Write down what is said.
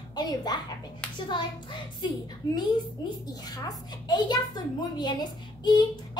Any of that happened. She was like, "Sí, mis hijas, ellas son muy bienes y